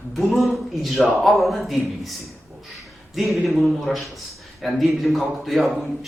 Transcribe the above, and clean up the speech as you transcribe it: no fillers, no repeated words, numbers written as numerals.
Bunun icra alanı dil bilgisi olur. Dil bilim bununla uğraşmaz. Yani dil bilim kalkıp da ya bu.